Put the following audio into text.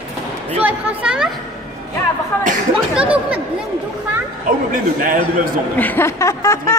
Zo, we gaan samen? Ja, we gaan met... Mag ik dat ook met blinddoek gaan? Ook met blinddoek? Nee, dat doen we even zonder.